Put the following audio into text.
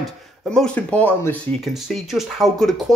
And most importantly, so you can see just how good a quality.